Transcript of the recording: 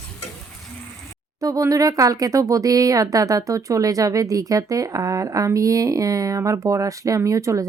তো বন্ধুরা, কালকে তো বৌদি আর দাদা তো চলে যাবে দীঘাতে, আর আমি আমার বর আসলে আমিও চলে যাব।